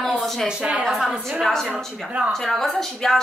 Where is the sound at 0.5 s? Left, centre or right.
Right.